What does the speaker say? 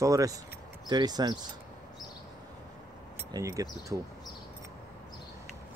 That's all it is, 30 cents, and you get the tool.